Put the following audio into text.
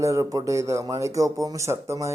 Report ചെയ്തത്. മഴയ്ക്കൊപ്പം ശക്തമായ.